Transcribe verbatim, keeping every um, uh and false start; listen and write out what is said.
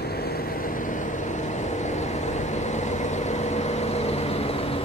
(no speech)